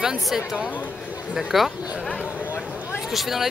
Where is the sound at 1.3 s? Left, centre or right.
Centre.